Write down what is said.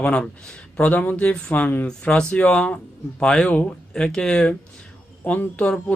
দাবানল। প্রধানমন্ত্রী ফ্রাঁসোয়া বায়ু একে।